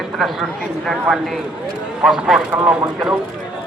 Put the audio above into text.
చరిత్ర సృష్టించినటువంటి పశుపోషకుల్లో ముఖ్యులు.